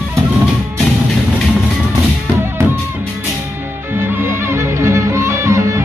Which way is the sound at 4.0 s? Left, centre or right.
Right.